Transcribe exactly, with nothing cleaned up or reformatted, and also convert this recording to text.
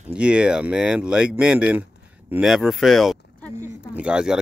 Yeah, man. Lake Minden never failed. You guys gotta